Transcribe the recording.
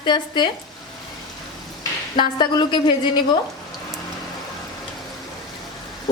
আস্তে আস্তে নাস্তাগুলোকে ভেজে নিব।